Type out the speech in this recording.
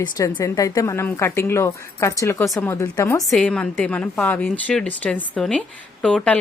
Distance ఎంతైతే మనం కటింగ్లో ఖర్చుల కోసం వదులుతామో సేమ్ అంతే మనం పావు ఇంచు డిస్టెన్స్తోని టోటల్.